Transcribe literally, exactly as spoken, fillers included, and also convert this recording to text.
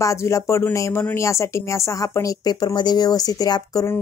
बाजूला पडू नये म्हणून यासाठी मी असा हा पण एक पेपरमध्ये व्यवस्थित रॅप करून.